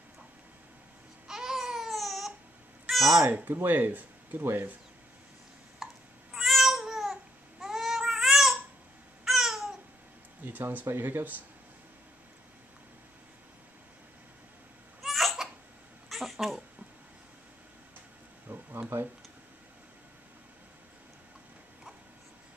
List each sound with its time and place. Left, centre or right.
1.2 s babbling: centre
2.9 s meow: centre
3.3 s speech: right
4.4 s speech: right
5.8 s a sound: centre
6.3 s cat: centre
7.6 s baby cry: centre
9.2 s babbling: centre
10.4 s a sound: right
10.9 s speech: right
15.0 s a sound: centre
18.5 s a sound: right